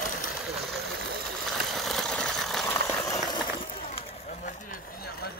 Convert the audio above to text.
La moitié, je vais finir. Moi, je